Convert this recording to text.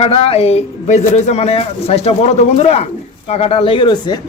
পাখাটা এই বেজে রয়েছে, মানে সাইজটা বড় তো বন্ধুরা, পাখাটা লেগে রয়েছে।